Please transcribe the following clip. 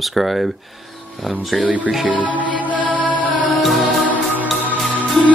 Subscribe. Greatly appreciated.